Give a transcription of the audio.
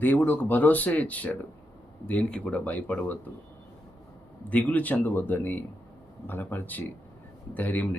దేవుడు ఒక భరోసా ఇచ్చాడు. దేనికి కూడా భయపడవద్దు, దిగులు చెందవద్దు అని బలపరిచి ధైర్యం.